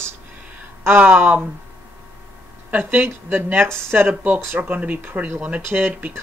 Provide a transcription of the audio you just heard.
I think the next set of books are going to be pretty limited because